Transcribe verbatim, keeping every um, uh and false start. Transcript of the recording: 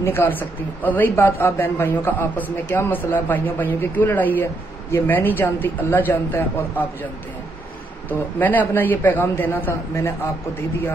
निकाल सकती हूँ। और रही बात आप बहन भाइयों का आपस में क्या मसला है, भाइयों भाइयों की क्यों लड़ाई है, ये मैं नहीं जानती, अल्लाह जानता है और आप जानते हैं। तो मैंने अपना ये पैगाम देना था, मैंने आपको दे दिया।